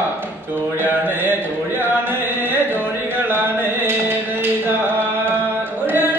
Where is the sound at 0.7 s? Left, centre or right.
Right.